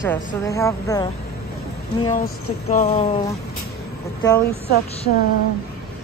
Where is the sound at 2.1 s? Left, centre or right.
Left.